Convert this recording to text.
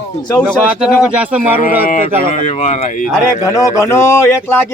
64. आता नको जास्त मारू नका त्याला. व्यवहार आहे. अरे घनो घनो 1 लाख.